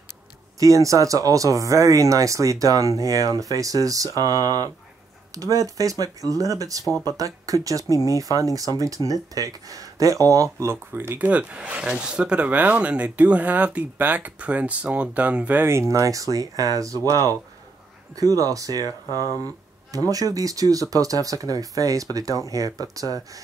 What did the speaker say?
The insides are also very nicely done here on the faces. The red face might be a little bit small, but that could just be me finding something to nitpick. They all look really good. And just flip it around, and they do have the back prints all done very nicely as well. Kudos here. I'm not sure if these two are supposed to have secondary face, but they don't here. But